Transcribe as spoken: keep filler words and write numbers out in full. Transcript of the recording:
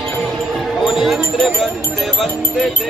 मुनीन्द्र वृंद वंदिते।